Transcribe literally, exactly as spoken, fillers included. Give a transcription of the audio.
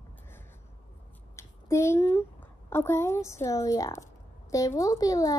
thing. Okay, so yeah, they will be like.